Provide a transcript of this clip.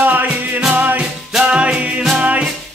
Dying.